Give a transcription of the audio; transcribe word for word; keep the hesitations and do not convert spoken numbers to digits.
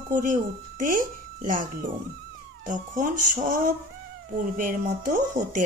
করে উঠতে লাগলো। তখন সব পূর্বের মতো হতে।